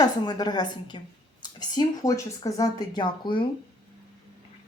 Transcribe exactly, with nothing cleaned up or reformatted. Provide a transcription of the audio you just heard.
Часу, мої дорогесенькі. Всім хочу сказати дякую.